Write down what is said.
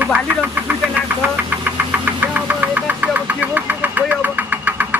हालिरहन्छु, दुईटा नाक छ त्यहाँ। अब एक्कासी अब के भयो के भयो खोइ अब।